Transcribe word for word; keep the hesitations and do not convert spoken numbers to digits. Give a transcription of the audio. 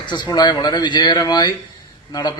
സക്സസ്ഫുള്ളായി, വളരെ വിജയകരമായി നടപ്പിലാ.